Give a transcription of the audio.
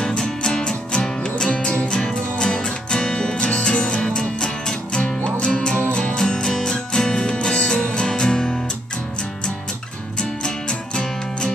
Let me take a ride, catch yourself. One more, heal myself.